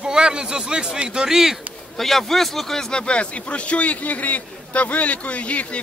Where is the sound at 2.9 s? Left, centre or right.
Left.